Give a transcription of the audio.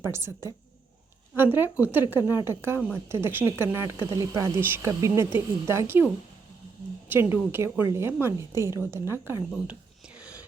ಪಡಿಸುತ್ತೆ. ಅಂದರೆ ಉತ್ತರ ಕರ್ನಾಟಕ ಮತ್ತು ದಕ್ಷಿಣ ಕರ್ನಾಟಕದಲ್ಲಿ ಪ್ರಾದೇಶಿಕ ಭಿನ್ನತೆ ಇದ್ದಾಗ್ಯೂ ಚೆಂಡು ಹೂವಿಗೆ ಒಳ್ಳೆಯ ಮಾನ್ಯತೆ ಇರೋದನ್ನು ಕಾಣ್ಬೋದು.